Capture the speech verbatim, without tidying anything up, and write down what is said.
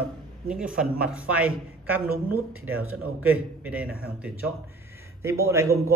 Những cái phần mặt phay, các núm nút thì đều rất ok. Bên đây là hàng tuyển chọn. Thì bộ này gồm có.